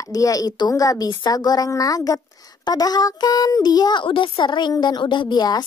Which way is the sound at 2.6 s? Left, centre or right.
Left.